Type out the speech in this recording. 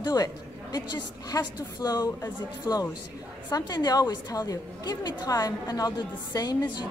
Do it. It just has to flow as it flows. Something they always tell you, give me time and I'll do the same as you.